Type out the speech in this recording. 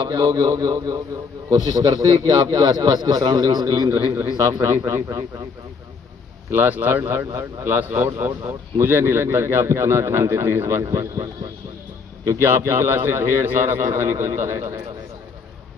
आप लोग कोशिश करते हैं कि आपके आसपास के सराउंडिंग्स क्लीन रहें, साफ रहें? Class third, class fourth, मुझे नहीं लगता कि आप इतना ध्यान देते हैं इस बात पर, क्योंकि आपकी क्लास से ढेर सारा कूड़ा निकलता है।